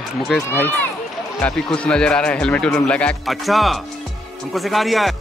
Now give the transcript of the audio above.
मुकेश भाई काफ़ी खुश नजर आ रहा है, हेलमेट वेलमेट लगा। अच्छा, हमको सिखा रिया है।